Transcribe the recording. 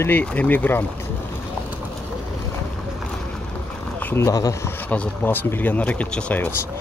Эмигрант. Шундагы азыр баасын билген аракет жасайбыз.